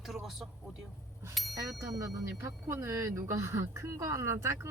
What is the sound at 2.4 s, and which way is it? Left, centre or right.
Speech, right.